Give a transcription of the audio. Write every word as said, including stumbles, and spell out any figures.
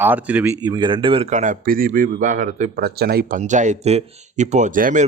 ஆர்த்தி ரவி இவங்க ரெண்டு பேருக்கான பிரிவு, விவாகரத்து பிரச்சனை, பஞ்சாயத்து இப்போது ஜெயமேர்.